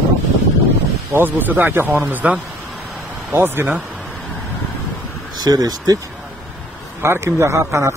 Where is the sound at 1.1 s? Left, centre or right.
Right.